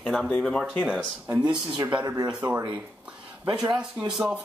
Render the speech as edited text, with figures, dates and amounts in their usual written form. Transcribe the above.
And I'm David Martinez. And this is your Better Beer Authority. I bet you're asking yourself,